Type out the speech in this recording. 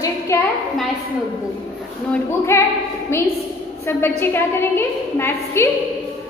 क्या है? Maths notebook. Notebook है मीन्स सब बच्चे क्या करेंगे? मैथ्स की।